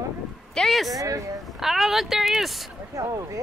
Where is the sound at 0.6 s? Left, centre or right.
Centre.